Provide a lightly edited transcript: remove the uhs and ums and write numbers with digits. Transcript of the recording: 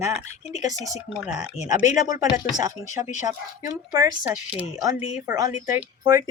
Hindi ka sisikmurain. Available pala to sa aking Shopee Shop, yung per sachet. Only for only 40.